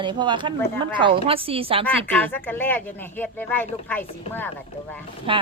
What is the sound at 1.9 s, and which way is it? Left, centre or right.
Speech, centre.